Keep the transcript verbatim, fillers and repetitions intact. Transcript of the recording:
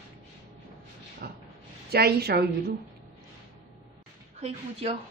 啊，加一勺鱼露，黑胡椒。